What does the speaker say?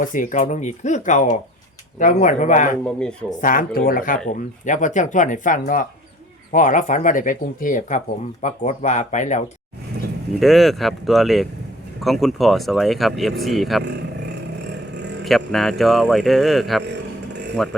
ซื้อเก่าลงอีกคือเก่า แล้วงวดเพราะว่า มันบ่มีโศก สามตัวละครับผมเดี๋ยวพอเที่ยงทวนให้ฟังเนาะ พ่อเราฝันว่าได้ไปกรุงเทพครับผมปรากฏว่าไปแล้ว นี่เด้อครับตัวเลข ของคุณพ่อไสวครับ FC ครับ แคปหน้าจอไว้เด้อครับ งวด